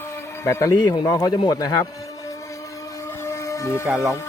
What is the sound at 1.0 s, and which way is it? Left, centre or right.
Speech, left.